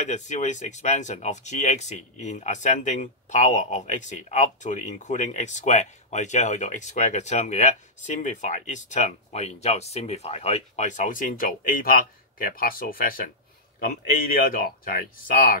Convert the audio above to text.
The series expansion of gx in ascending power of x up to including x square，我哋只係去到 x square 嘅 term 嘅啫。Simplify each term，我哋然之後 simplify 佢。我哋首先做 A part 嘅 partial fraction。咁 A 呢一度就係三。